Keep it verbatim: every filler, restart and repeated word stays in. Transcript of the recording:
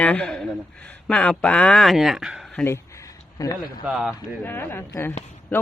มาเอาปลานี่น่ะอันนี้ เดี๋ยวเลยกันตา อ่ะลง.